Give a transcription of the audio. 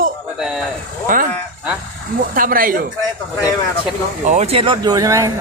แต่ ฮะ ฮะ ทำอะไรอยู่ เช็ดรถอยู่ โอ้เช็ดรถอยู่ใช่ไหม